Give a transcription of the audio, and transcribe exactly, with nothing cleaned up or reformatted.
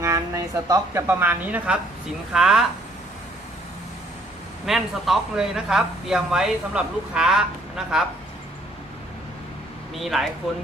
งานในสต็อกจะประมาณนี้นะครับ สินค้า แน่นสต็อกเลยนะครับ เตรียมไว้สำหรับลูกค้านะครับ มีหลายคน